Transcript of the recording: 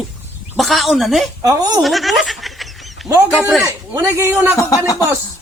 Makaon na ni? Oo, boss. Mo gani Kapre. na. Muna giyon ako kani, boss.